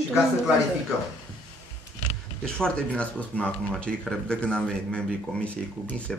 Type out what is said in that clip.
Și ca să clarificăm. Deci foarte bine a spus până acum cei care, de când am venit, membrii comisiei, cu mi se